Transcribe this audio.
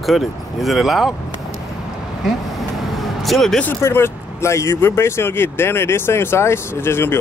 Cut it. Is it allowed? See, look, this is pretty much like we're basically gonna get down there this same size. It's just gonna be a